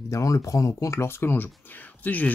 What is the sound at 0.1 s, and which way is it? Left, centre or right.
Speech, left.